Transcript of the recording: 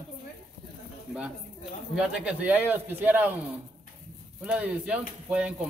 Va. Fíjate que si ellos quisieran una división, pueden.